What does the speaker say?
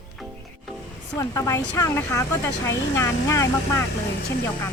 ส่วนตะไบช่างนะคะก็จะใช้งานง่ายมากๆเลย เช่นเดียวกัน